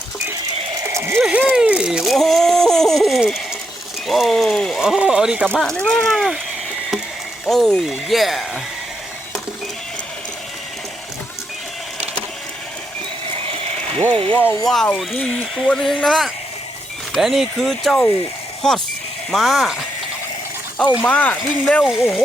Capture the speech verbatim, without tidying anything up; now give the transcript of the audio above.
เย้โอ้โห โอ้โอ้เอาดีกลับมาเลยว่า โอ้เย่ ว้าวว้าวว้าวนี่อีกตัวหนึ่งนะฮะ และนี่คือเจ้า horse ม้า เอ้าม้าวิ่งเร็ว โอ้โห